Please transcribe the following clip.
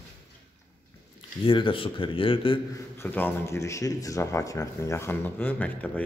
Yeri də super yerdir. Xırdalanın girişi, icra hakimiyyətinin yaxınlığı, məktəbə.